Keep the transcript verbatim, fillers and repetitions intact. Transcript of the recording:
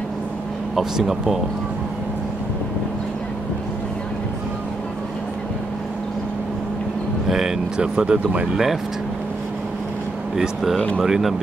of Singapore. And uh, further to my left is the Marina.